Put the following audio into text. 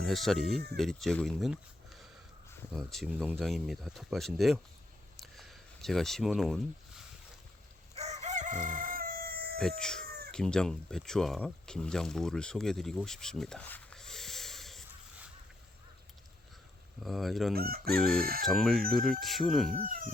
햇살이 내리쬐고 있는 지금 농장입니다. 텃밭인데요. 제가 심어놓은 배추, 김장 배추와 김장 무를 소개해드리고 싶습니다. 이런 그 작물들을 키우는